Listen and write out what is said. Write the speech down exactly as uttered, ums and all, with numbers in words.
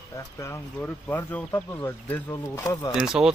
Аяк биягын көрүп, бар жогу таптаза, ден соолугу таза. Ден соолугу.